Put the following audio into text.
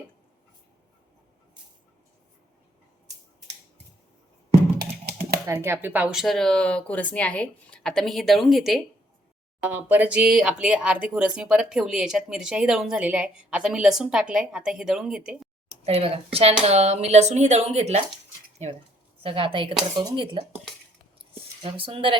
कारण की आपली पावशर खुरसणी आहे. आता मी हे दळून घेते. परत जी आपली अर्धी खुरसणी परत ठेवली, याच्यात मिरच्याही दळून झालेल्या आहे. आता मी लसूण टाकलाय, आता हे दळून घेते. तर हे बघा, छान मी लसूणही दळून घेतला. हे बघा, सगळं आता एकत्र करून घेतलं. बघा, सुंदर.